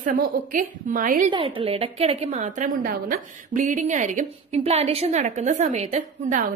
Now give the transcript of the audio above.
ഒക്കെ മൈൽഡ് ആയിട്ടുള്ള ഇടയ്ക്കിടയ്ക്ക് മാത്രം ഉണ്ടാകുന്ന ബ്ലീഡിംഗ് ആയിരിക്കും ഇംപ്ലാന്റേഷൻ നടക്കുന്ന സമയത്ത് ഉണ്ടാകുന്നത്.